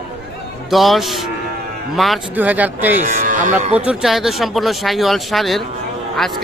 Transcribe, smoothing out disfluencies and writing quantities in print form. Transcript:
10 March 2023। আমরা প্রচুর চাহিদা সম্পন্ন শাহিওয়াল সারের আজকে।